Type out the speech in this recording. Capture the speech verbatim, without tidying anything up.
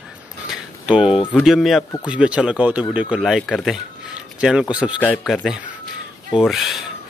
तो वीडियो में आपको कुछ भी अच्छा लगा हो तो वीडियो को लाइक कर दें, चैनल को सब्सक्राइब कर दें और।